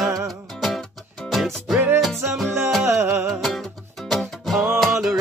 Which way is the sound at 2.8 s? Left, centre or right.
Right.